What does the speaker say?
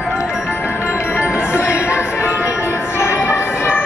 Sleigh bells ringing, it's